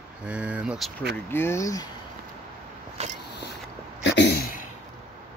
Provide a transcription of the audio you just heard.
And looks pretty good.